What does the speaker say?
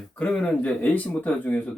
그러면은 이제 AC 모터 중에서도.